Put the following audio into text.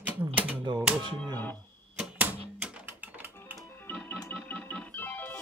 هذا هو ال rossignol.